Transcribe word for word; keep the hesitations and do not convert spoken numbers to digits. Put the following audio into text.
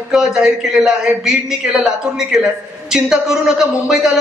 हक्क जाहीर केलेला आहे, बीडनी केलं, लातूरनी केलंय. चिंता करू नका, मुंबईत आलं.